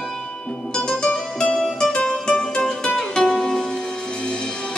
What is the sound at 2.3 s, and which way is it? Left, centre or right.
Music, centre.